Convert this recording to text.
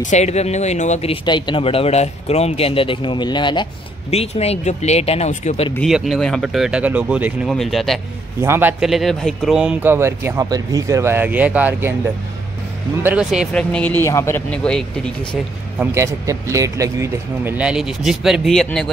Side पे अपने को इनोवा क्रिस्टा इतना बड़ा बड़ा क्रोम के अंदर देखने को मिलने वाला है। बीच में एक जो प्लेट है ना उसके ऊपर भी अपने को यहाँ पर टोयोटा का लोगो देखने को मिल जाता है। यहाँ बात कर लेते हैं भाई, क्रोम का वर्क यहाँ पर भी करवाया गया है कार के अंदर। बम्पर को सेफ रखने के लिए यहाँ पर अपने को एक तरीके से हम कह सकते हैं प्लेट लगी हुई देखने को मिलने वाली है, जिस पर भी अपने को।